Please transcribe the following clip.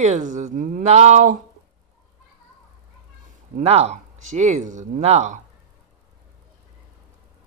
Is now. Now. She is now.